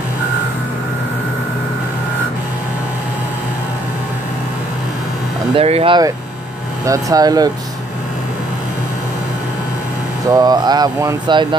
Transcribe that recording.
And there you have it. That's how it looks. So I have one side done.